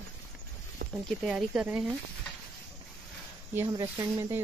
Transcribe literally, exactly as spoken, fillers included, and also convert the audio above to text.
उनकी तैयारी कर रहे हैं। ये हम रेस्टोरेंट में थे।